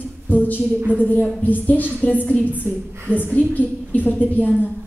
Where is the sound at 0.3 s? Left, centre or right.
Left.